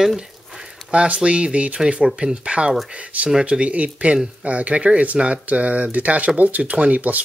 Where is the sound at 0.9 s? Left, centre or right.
Right.